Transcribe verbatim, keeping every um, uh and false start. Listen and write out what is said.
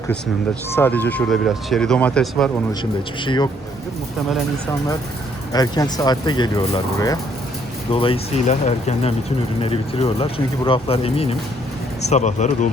Kısmında sadece şurada biraz çeri domates var. Onun dışında hiçbir şey yok. Muhtemelen insanlar erken saatte geliyorlar buraya. Dolayısıyla erkenden bütün ürünleri bitiriyorlar. Çünkü bu raflar eminim sabahları dolu.